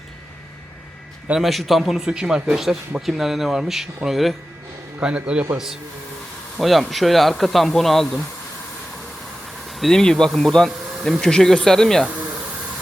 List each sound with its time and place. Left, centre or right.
1.4 s speech: centre
5.0 s a man's voice: centre
6.6 s speech: centre
9.6 s speech: centre